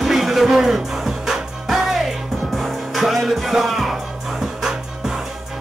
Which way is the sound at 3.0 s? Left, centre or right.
Centre.